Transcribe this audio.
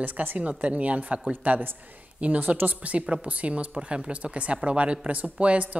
Casi no tenían facultades. Y nosotros, pues, sí propusimos, por ejemplo, esto que se aprobara el presupuesto.